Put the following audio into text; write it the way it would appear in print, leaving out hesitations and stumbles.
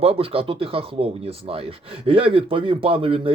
Бабушка, а то ти хохлов не знаєш. І я відповім панові.